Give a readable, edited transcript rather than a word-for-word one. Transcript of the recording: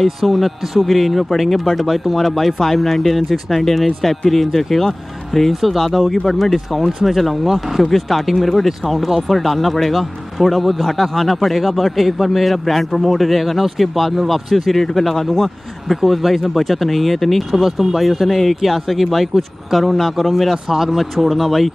2800 2900 की रेंज में पड़ेंगे, बट भाई तुम्हारा भाई 599 699 इस टाइप की रेंज रखेगा। रेंज तो ज़्यादा होगी बट मैं डिस्काउंट्स में चलाऊंगा, क्योंकि स्टार्टिंग मेरे को डिस्काउंट का ऑफर डालना पड़ेगा, थोड़ा बहुत घाटा खाना पड़ेगा। बट एक बार मेरा ब्रांड प्रमोट हो जाएगा ना, उसके बाद मैं वापसी उसी रेट पे लगा दूंगा, because भाई इसमें बचत नहीं है इतनी। तो बस तुम भाई उसने एक ही आशा कि भाई कुछ करो ना करो, मेरा साथ मत छोड़ना भाई।